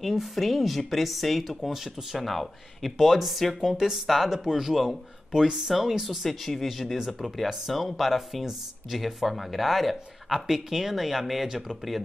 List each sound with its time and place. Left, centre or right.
0.0 s speech: centre
3.7 s speech: centre
10.3 s speech: centre